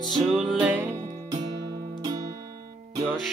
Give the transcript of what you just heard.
Too late. Your